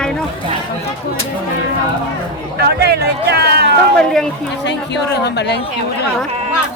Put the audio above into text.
เนาะ เอาได้เลยเจ้า ต้องไปเรียงคิว แซงคิวด้วย มันบ่แรงคิวด้วย